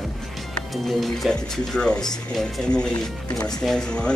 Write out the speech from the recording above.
And then you've got the two girls, and Emily, stands alone.